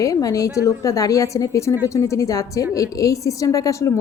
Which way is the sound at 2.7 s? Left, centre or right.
Left.